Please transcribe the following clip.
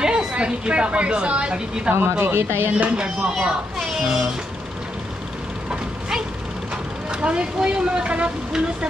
Yes, nakikita ko doon. Nakikita Oh, ko doon. makikita yan doon. Subscribe mo ako. Okay. Ah. Kami po yung mga taga-gulo sa